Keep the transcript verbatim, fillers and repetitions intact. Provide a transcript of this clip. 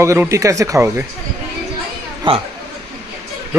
रोटी कैसे खाओगे? हाँ।